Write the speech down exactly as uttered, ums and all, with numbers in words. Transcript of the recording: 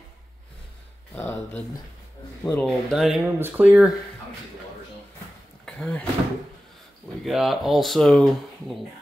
Uh, the little dining room is clear. Okay. We got also a little